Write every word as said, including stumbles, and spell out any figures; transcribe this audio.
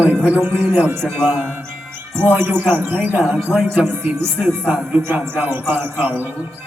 พนมมือแล้วจังว่า พออยู่กลางไทหนาค่อยจำศีลสืบสานอยู่กลางเดาป่าเขา